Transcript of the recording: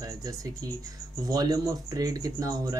है, जैसे कि volume of trade कितना हो रहा।